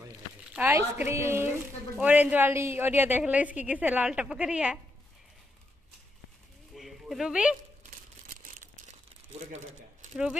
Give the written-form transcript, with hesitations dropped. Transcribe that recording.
Ice cream orange वाली, और ये देख लो इसकी किसे लाल टपक रही है। Ruby, Ruby.